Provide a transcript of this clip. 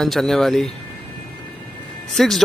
चलने वाली 6।